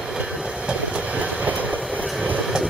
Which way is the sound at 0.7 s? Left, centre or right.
Right.